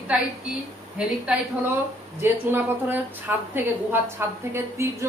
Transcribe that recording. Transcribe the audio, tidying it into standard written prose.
হেলিকটাইট কি? হেলিকটাইট হলো যে চুনাপাথরের ছাদ থেকে, গুহার ছাদ থেকে তীর্যক